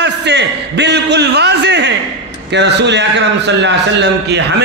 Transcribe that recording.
से बिल्कुल वाज़ेह है कि रसूल अकरम सल्लल्लाहु अलैहि वसल्लम की।